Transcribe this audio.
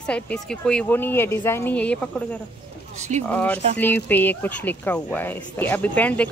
Side पे इसकी कोई वो नहीं है, डिज़ाइन नहीं है। ये पकड़ो ज़रा। और स्लीव पे ये कुछ लिखा हुआ है। अभी पैंट।